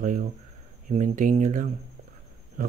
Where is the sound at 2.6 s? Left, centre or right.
Right.